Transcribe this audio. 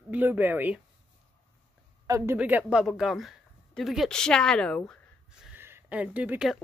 Blueberry, duplicate Bubblegum, duplicate Shadow, and duplicate.